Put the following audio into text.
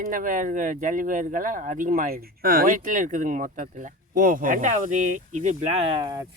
சின்ன வேர்கள் ஜல்லி வேர்களாக அதிகமாகிடுது. ஒயிட்டில் இருக்குதுங்க மொத்தத்தில். ஓஹோ. ரெண்டாவது இது.